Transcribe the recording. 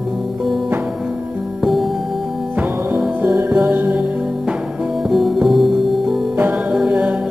Słońce gaśnie, tak jak